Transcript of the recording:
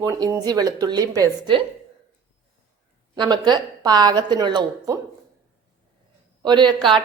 ഇഞ്ചി വെളുത്തുള്ളിയും പേസ്റ്റ്, നമുക്ക് പാകത്തിനുള്ള ഉപ്പും ഒരു 1/4.